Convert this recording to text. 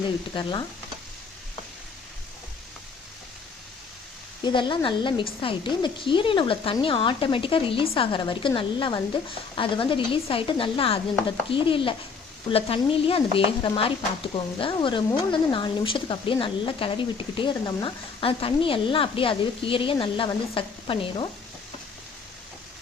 விட்டுக்கரலாம். இதெல்லாம் நல்லா மிக்ஸ் ஆகிட்டு இந்த கீரையில் உள்ள தண்ணி ஆட்டோமேட்டிக்காக ரிலீஸ் ஆகிற வரைக்கும் நல்லா வந்து அது வந்து ரிலீஸ் ஆகிட்டு நல்லா அது இந்த கீரையில் உள்ள தண்ணியிலேயே அந்த வேகிற மாதிரி பார்த்துக்கோங்க. ஒரு 3லேருந்து 4 நிமிஷத்துக்கு அப்படியே நல்லா கிளறி விட்டுக்கிட்டே இருந்தோம்னா அந்த தண்ணி எல்லாம் அப்படியே அதுவே கீரையே நல்லா வந்து சக் பண்ணிடும்.